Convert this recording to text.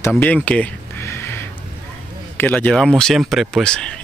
También que la llevamos siempre pues.